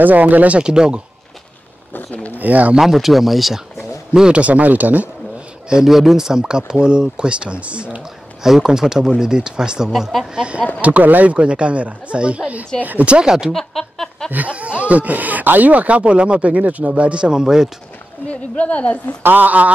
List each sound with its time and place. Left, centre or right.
0.0 s speech: right
0.6 s speech: centre
2.3 s speech: right
2.8 s speech: centre
4.1 s a man's voice: centre
4.4 s speech: right
5.9 s speech: centre; by 8.0 s right
8.4 s speech: centre
10.3 s speech: right
13.5 s a sound: centre
14.3 s speech: right; by 17.6 s centre
18.2 s speech: left
19.2 s speech: right